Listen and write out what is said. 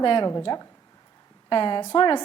Değer olacak. Sonrasında